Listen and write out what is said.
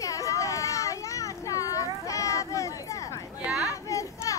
Yeah. Tabitha. Yeah? Tabitha.